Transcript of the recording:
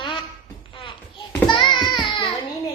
เดี๋ยววันนี้เม